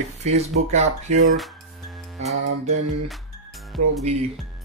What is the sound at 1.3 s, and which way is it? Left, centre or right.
Music, centre.